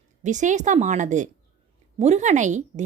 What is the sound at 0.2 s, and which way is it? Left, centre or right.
Speech, right.